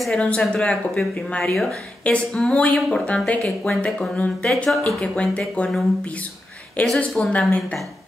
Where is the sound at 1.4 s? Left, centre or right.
Centre.